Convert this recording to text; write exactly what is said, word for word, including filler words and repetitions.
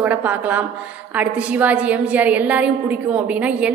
பார்க்கலாம். அடுத்து சிவாஜி, எம்ஜிஆர் எல்லாரையும் பிடிக்கும் அப்படின்னா.